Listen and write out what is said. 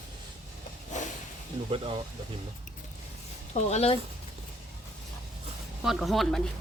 กินบ่เบิดเอาเดี๋ยวพิมพ์นะ โทรกันเลย ฮ้อนก็ฮ้อนบัดนี้